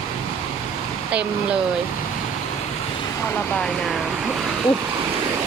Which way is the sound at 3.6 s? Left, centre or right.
Centre.